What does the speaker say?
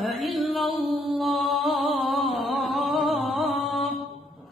إلا الله.